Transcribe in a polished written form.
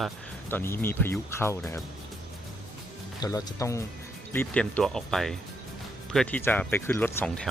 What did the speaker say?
ตอนนี้มีพายุเข้านะครับ เดี๋ยวเราจะต้องรีบเตรียมตัวออกไป เพื่อที่จะไปขึ้นรถสองแถว